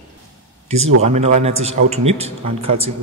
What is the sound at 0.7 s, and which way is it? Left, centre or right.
Speech, right.